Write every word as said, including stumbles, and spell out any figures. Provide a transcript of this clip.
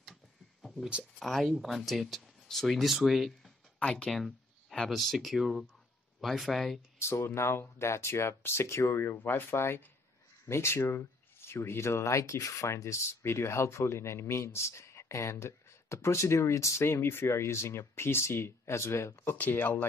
which I wanted. So in this way I can have a secure Wi-Fi. So now that you have secured your Wi-Fi, make sure you hit a like if you find this video helpful in any means. And the procedure is same if you are using a P C as well. Okay, I would like